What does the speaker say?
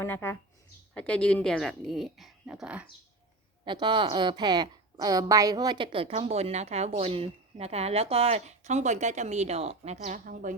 นะคะเขาจะยืนเดี่ยวแบบนี้นะคะ แล้วก็แผ่ใบเขาก็จะเกิดข้างบนนะคะ บนนะคะ แล้วก็ข้างบนก็จะมีดอกนะคะ ข้างบน